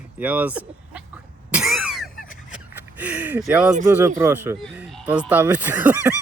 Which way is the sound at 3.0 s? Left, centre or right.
Centre.